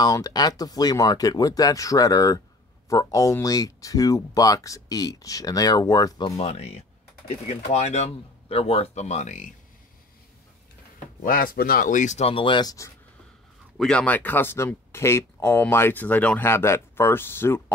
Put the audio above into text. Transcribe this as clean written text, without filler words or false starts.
At the flea market with that shredder for only $2 each, and they are worth the money. If you can find them, they're worth the money. Last but not least on the list, we got my custom cape All Might, since I don't have that first suit.